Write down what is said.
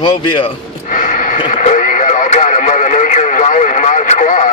Mobile. Well, you got all kind of Mother Nature is always Mod Squad.